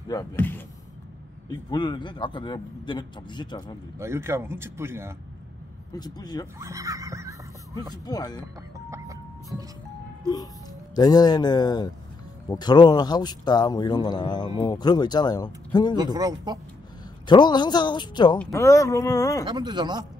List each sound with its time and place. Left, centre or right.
0.1 s a man's voice: centre
4.0 s a man's voice: centre
5.9 s speech: centre
6.6 s speech: centre
7.9 s speech: centre
8.9 s music: centre
9.5 s a man's voice: centre
10.2 s speech: centre
16.0 s a man's voice: centre
17.3 s a man's voice: centre
19.4 s speech: centre